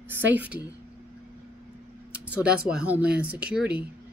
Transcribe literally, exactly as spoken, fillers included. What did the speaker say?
Safety. So that's why Homeland Security.